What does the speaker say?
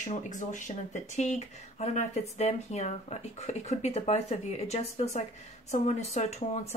Exhaustion and fatigue. I don't know if it's them here. It could be the both of you. It just feels like someone is so torn.